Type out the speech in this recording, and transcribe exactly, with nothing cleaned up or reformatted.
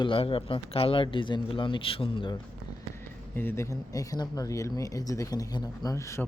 আপনার কালার ডিজাইনগুলো অনেক সুন্দর। এই যে দেখেন এখানে আপনার রিয়েলমি, এই যে দেখেন এখানে আপনার সব।